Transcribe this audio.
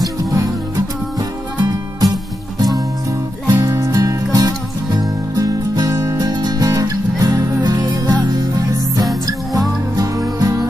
Wonderful life. Don't let go. Never give up. It's such a wonderful.